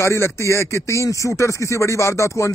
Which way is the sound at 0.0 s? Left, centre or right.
Left.